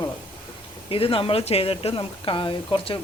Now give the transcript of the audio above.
ഇത് നമ്മൾ ചെയ്തിട്ട് നമുക്ക് കുറച്ച്.